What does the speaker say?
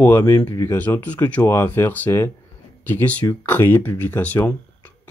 Programmer une publication, tout ce que tu auras à faire, c'est cliquer sur créer publication.